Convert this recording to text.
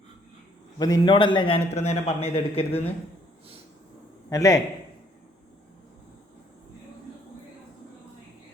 അപ്പം നിന്നോടല്ലേ ഞാൻ ഇത്ര നേരം പറഞ്ഞത് എടുക്കരുതെന്ന് അല്ലേ?